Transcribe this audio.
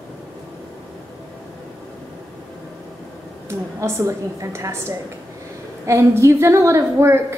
Also looking fantastic. And you've done a lot of work.